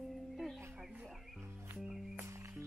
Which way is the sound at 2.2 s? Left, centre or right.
Right.